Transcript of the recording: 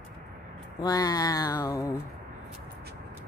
Wow.